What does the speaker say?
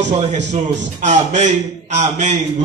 De Jesús. Amén, amén.